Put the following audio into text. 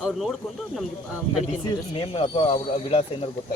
ಅವ್ರು ನೋಡಿಕೊಂಡು ನಮಗೆ ತನಿಖೆ ನೇಮ್ ಅಥವಾ ಅವ್ರ ವಿಳಾಸ ಏನಾದ್ರು ಗೊತ್ತಾ?